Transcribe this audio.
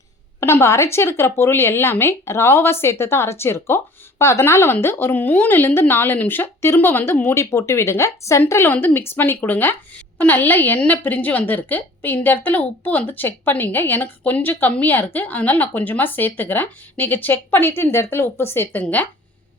இப்போ நம்ம அரைச்சிருக்கிற பொருள் எல்லாமே ராவாக சேர்த்து தான் அரைச்சிருக்கோம். இப்போ அதனால் வந்து ஒரு 3லேருந்து 4 நிமிஷம் திரும்ப வந்து மூடி போட்டு விடுங்க. சென்டரில் வந்து மிக்ஸ் பண்ணி கொடுங்க. இப்போ நல்லா எண்ணெய் பிரிஞ்சு வந்திருக்கு. இப்போ இந்த இடத்துல உப்பு வந்து செக் பண்ணிங்க. எனக்கு கொஞ்சம் கம்மியாக இருக்குது, அதனால் நான் கொஞ்சமாக சேர்த்துக்கிறேன். நீங்கள் செக் பண்ணிவிட்டு இந்த இடத்துல உப்பு சேர்த்துங்க.